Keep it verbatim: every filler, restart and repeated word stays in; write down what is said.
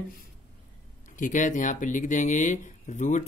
ठीक है, तो यहाँ पे लिख देंगे रूट।